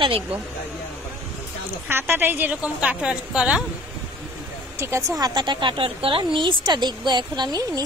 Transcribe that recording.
দেখবো হাতাটাই যেরকম কাটওয়ার্ক করা, ঠিক আছে, হাতাটা কাটওয়ার্ক করা। নিচটা দেখবো এখন আমি।